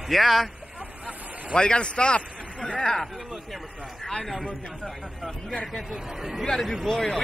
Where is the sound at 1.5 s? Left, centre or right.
Left.